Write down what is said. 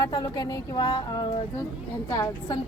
तालुक्याने किंवा जो ह्यांचा संत.